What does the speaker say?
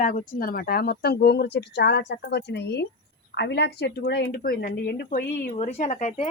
వచ్చిందనమాట. మొత్తం గోంగూర చెట్లు చాలా చక్కగా వచ్చినాయి. అవిలాకు చెట్టు కూడా ఎండిపోయిందండి. ఎండిపోయి ఒరిశాలకైతే.